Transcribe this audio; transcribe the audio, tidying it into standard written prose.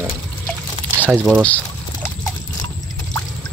Size বড়।